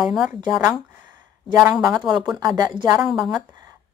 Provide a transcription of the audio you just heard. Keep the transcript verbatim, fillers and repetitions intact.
Liner jarang, jarang banget, walaupun ada, jarang banget.